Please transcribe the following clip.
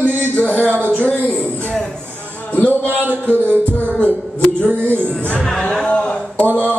Nebuchadnezzar had a dream. Yes. Nobody could interpret the dream. Or